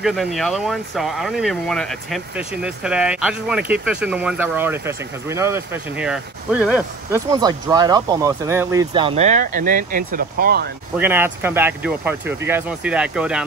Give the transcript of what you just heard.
Than the other one, so I don't even want to attempt fishing this today. I just want to keep fishing the ones that we're already fishing because we know there's fish in here. Look at this. This one's like dried up almost, and then it leads down there and then into the pond. We're gonna have to come back and do a part two. If you guys want to see that, go down.